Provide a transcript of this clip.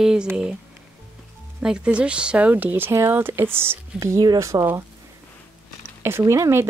Like, these are so detailed. It's beautiful. If Lena made